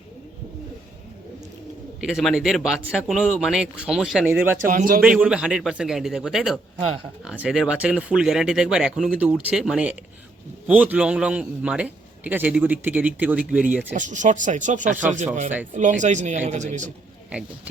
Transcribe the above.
ঠিক আছে, মানে এদের বাচ্চা কোনো মানে সমস্যা নেই, এদের বাচ্চা উড়বেই উড়বে, 100% গ্যারান্টি থাকবে, তাই তো? হ্যাঁ। আচ্ছা, এদের বাচ্চা কিন্তু ফুল গ্যারান্টি থাকবে। আর এখনও কিন্তু উঠছে, মানে বহুত লং লং মারে, ঠিক আছে, এদিক ওদিক থেকে এদিক থেকে ওদিক বেরিয়ে যাচ্ছে। শর্ট সাইজ, সব শর্ট সাইজের, short size. Long size নেই আমার কাছে বেশি। একদম।